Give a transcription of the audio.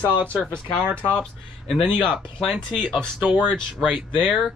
Solid surface countertops, and then you got plenty of storage right there.